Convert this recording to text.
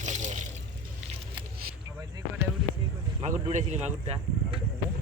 মাগুর ডুড়েছিলি মাগুরটা।